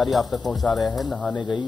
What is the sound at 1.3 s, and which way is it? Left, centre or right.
Speech, left.